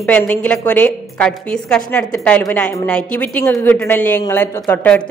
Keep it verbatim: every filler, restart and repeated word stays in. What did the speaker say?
ഇപ്പം എന്തെങ്കിലുമൊക്കെ ഒരു കട്ട് പീസ് കഷ്ണം എടുത്തിട്ടായാലും ഇപ്പം നൈറ്റി ബിറ്റിങ്ങൊക്കെ കിട്ടണില്ലേ നിങ്ങളെ തൊട്ടടുത്ത്.